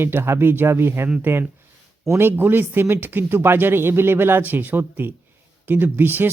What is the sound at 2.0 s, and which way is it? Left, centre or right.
Speech, right.